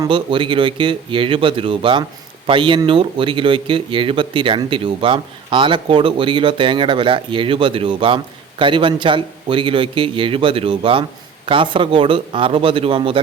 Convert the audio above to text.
ഒരു കിലോയ്ക്ക് 70 രൂപ. പയ്യന്നൂർ ഒരു കിലോയ്ക്ക് 72 രൂപ. ആലക്കോട് ഒരു കിലോ തേങ്ങയുടെ വില 70 രൂപ. കരുവഞ്ചാൽ ഒരു കിലോയ്ക്ക് 70 രൂപ. കാസർഗോഡ് 60 രൂപ മുതൽ.